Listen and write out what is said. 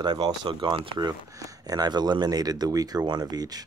I've also gone through and I've eliminated the weaker one of each.